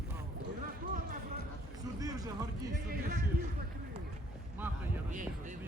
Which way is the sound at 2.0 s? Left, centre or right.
Centre.